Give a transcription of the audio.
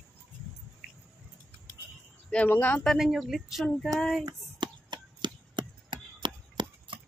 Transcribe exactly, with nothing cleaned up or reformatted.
Yeah, mga ang tanan yung lechon, guys.